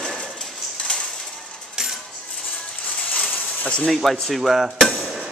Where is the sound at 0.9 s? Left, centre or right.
Centre.